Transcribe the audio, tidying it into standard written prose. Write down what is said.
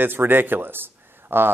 It's ridiculous.